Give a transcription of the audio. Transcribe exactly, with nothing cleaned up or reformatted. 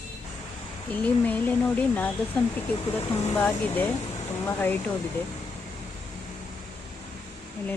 ಇಲ್ಲಿ ಮೇಲೆ ನೋಡಿ, ನಾಗಸಂಪಿಗೆ ಕೂಡ ತುಂಬ ಆಗಿದೆ, ತುಂಬ ಹೈಟ್ ಹೋಗಿದೆ. ಇಲ್ಲಿ.